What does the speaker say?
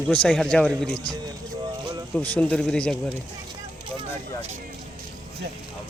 গোসাইহাট যাওয়ার ব্রিজ, খুব সুন্দর ব্রিজ একবারে।